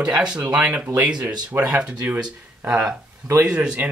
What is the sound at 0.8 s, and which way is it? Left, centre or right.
Speech, right.